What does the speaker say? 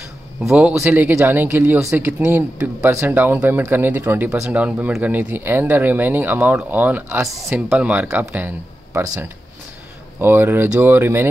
वो उसे लेके जाने के लिए उसे कितनी percent down payment करनी थी? 20% डाउन पेमेंट करनी थी। And the remaining amount on a simple markup 10%। और जो रिमेनिंग